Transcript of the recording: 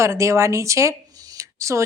કરી દેવાની છે.